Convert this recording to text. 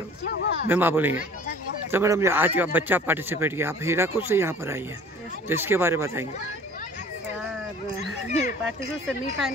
Ma'am, आप बोलेंगे तो मैडम, आज का बच्चा पार्टिसिपेट किया, आप हीराकुद से यहाँ पर आई हैं, तो इसके बारे में बताएंगे। Sir, participate semifinal.